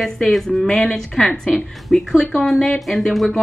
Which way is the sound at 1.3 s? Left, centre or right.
Left.